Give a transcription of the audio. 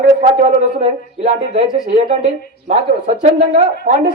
Congress party వాళ్ళు వస్తున్నాయి. ఇలాంటివి దయచేసి చేయకండి. మాకు స్వచ్ఛందంగా ఫౌండేషన్.